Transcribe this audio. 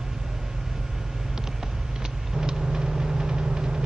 (no speech)